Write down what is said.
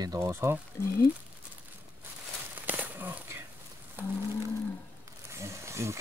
넣어서 네. 이렇게. 이렇게.